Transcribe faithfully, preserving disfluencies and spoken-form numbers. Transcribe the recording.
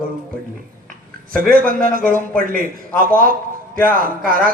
गळून पडले, सगळे बंधन गळून पडले. आपोआप त्या कारा.